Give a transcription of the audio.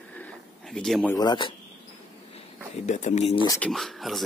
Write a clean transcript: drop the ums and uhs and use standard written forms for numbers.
Где мой враг? Ребята, мне не с кем.